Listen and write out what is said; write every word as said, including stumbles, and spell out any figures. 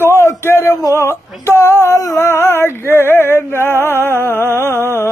তোকের মতো লাগে না।